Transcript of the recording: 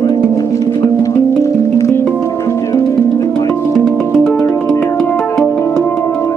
Taiwan to give advice to their engineers on exactly what to do.